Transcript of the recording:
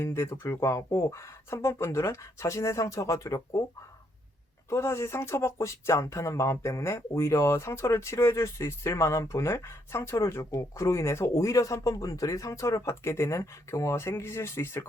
인데도 불구하고 3번 분들은 자신의 상처가 두렵고 또다시 상처받고 싶지 않다는 마음 때문에 오히려 상처를 치료해줄 수 있을 만한 분을 상처를 주고 그로 인해서 오히려 3번 분들이 상처를 받게 되는 경우가 생기실 수 있을 것.